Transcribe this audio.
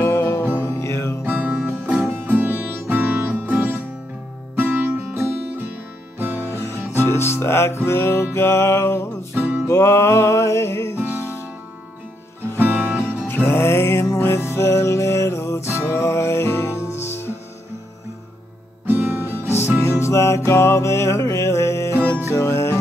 You. Just like little girls and boys playing with their little toys. Seems like all they really were doing.